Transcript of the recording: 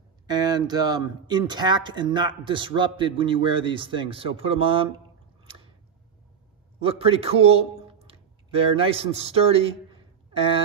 and intact and not disrupted when you wear these things. So put them on. Look pretty cool. They're nice and sturdy. And